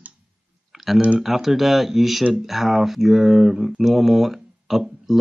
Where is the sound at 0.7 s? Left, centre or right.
Centre.